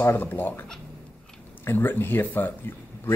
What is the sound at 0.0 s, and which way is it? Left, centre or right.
Speech, left.